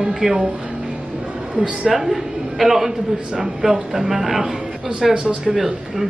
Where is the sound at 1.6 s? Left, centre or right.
Centre.